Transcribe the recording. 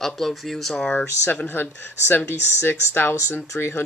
Upload views are 776,300.